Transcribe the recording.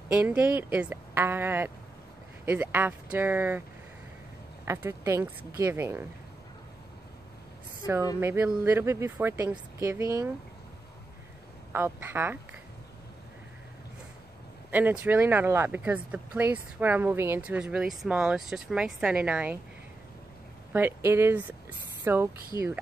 End date is after Thanksgiving. So maybe a little bit before Thanksgiving, I'll pack. And it's really not a lot because the place where I'm moving into is really small. It's just for my son and I. But it is so cute.